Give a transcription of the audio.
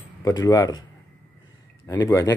Buat di luar. Nah, ini buahnya.